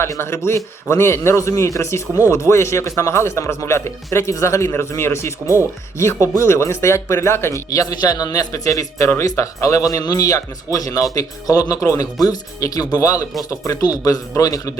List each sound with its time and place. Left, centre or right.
0.2 s speech: left
7.7 s a man's voice: left
12.2 s a man's voice: left